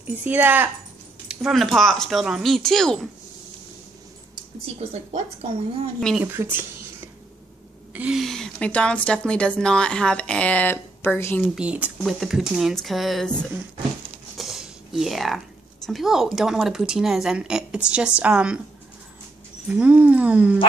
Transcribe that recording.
You see that? From the pop spilled on me too. And Zeke was like, what's going on? Meaning a poutine. McDonald's definitely does not have a Burger King beat with the poutines because, yeah. Some people don't know what a poutine is, and it's just.